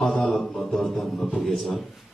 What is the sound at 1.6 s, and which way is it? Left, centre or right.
Speech, centre.